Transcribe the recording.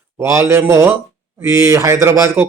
వాళ్ళేమో ఈ హైదరాబాద్కు.